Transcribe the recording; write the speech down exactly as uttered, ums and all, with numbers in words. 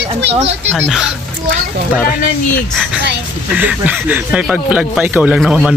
Ano? Tara. Wala na, Nix. May pag-vlog pa, ikaw lang naman.